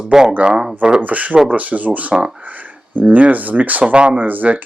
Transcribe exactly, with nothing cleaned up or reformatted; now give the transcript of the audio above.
Boga, właściwy obraz Jezusa, nie zmiksowany z